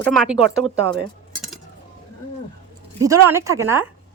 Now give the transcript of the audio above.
ওটা মাটি গর্ত করতে হবে। ভিতরে অনেক থাকে না?